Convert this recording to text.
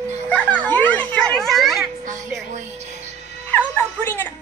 You sure I've waited. How about putting an